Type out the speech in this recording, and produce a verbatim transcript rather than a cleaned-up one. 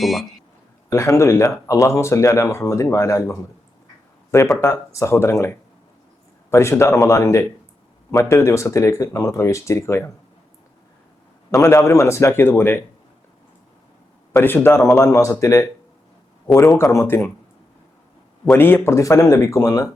അൽഹംദുലില്ലാ, അല്ലാഹുമ്മ സല്ലി അലാ മുഹമ്മദിൻ വഅലാ ആലി മുഹമ്മദ്. പ്രിയപ്പെട്ട സഹോദരങ്ങളെ, പരിശുദ്ധ റമദാനിന്റെ മറ്റൊരു ദിവസത്തിലേക്ക് നമ്മൾ പ്രവേശിച്ചിരിക്കുകയാണ്. നമ്മളെല്ലാവരും മനസ്സിലാക്കിയതുപോലെ പരിശുദ്ധ റമദാൻ മാസത്തിലെ ഓരോ കർമ്മത്തിനും വലിയ പ്രതിഫലം ലഭിക്കുമെന്ന്.